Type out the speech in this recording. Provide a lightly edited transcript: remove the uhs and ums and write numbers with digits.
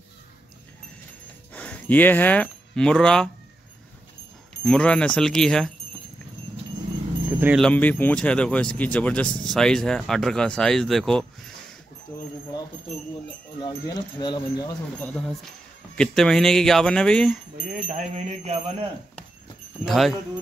ये है मुर्रा, मुर्रा नस्ल की है। कितनी लंबी पूंछ है देखो इसकी, ज़बरदस्त साइज़ है, अडर का साइज़ देखो। कितने महीने की गाभन है भाई? भैया 2.5 महीने की गाभन है। ढाई।